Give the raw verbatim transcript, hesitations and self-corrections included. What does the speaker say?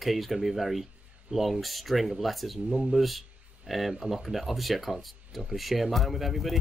Key is gonna be a very long string of letters and numbers. Um, I'm not gonna, obviously I can't, I'm not gonna share mine with everybody.